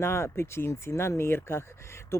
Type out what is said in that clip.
На печінці, на нирках.